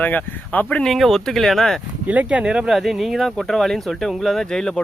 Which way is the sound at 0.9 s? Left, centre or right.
Centre.